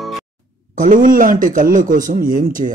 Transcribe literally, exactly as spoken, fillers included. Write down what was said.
కలువుల్లాంటి కళ్ళ కోసం ఏం చేయాలి?